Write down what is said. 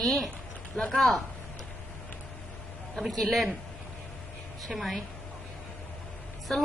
นี้ แล้วก็ เอาไปกินเล่น ใช่ไหม